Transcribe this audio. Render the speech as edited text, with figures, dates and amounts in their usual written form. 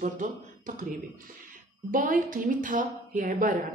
برضه تقريبي. Pi قيمتها هي عبارة عن.